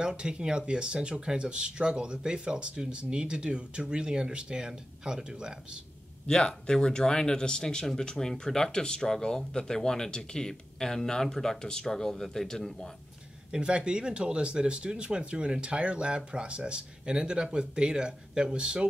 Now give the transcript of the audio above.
Taking out the essential kinds of struggle that they felt students need to do to really understand how to do labs. Yeah, they were drawing a distinction between productive struggle that they wanted to keep and nonproductive struggle that they didn't want. In fact, they even told us that if students went through an entire lab process and ended up with data that was so